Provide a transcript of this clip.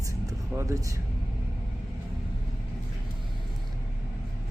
Доходить.